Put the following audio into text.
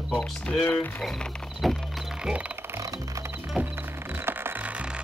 Box there.